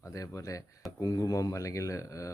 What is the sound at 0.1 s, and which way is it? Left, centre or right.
Speech, left.